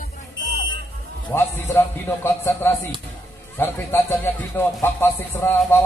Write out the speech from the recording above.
Masih serang Dino konsentrasi. Servis tajamnya Dino, bak passing serang.